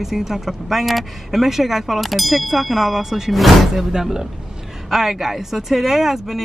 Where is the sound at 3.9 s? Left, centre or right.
Centre.